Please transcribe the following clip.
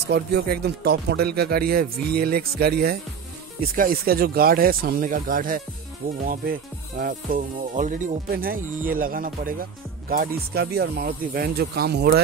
Scorpio का एकदम top model का गाड़ी है, VLX गाड़ी है। इसका जो गार्ड है, सामने का गार्ड है, वो वहाँ पे ऑलरेडी ओपन है, ये लगाना पड़ेगा गार्ड इसका भी। और मारुति वैन जो काम हो रहा है।